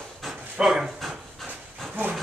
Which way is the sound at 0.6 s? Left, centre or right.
Centre.